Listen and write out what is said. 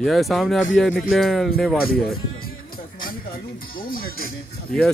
यह सामने अभी ये निकलने वाली है। ये।